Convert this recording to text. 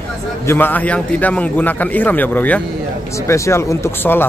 Jemaah yang tidak menggunakan ihram ya bro ya. Spesial untuk sholat.